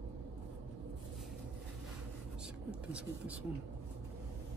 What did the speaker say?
Let's see what this with this one.